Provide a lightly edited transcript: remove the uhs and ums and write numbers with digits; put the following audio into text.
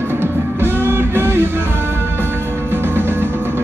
Who do you love?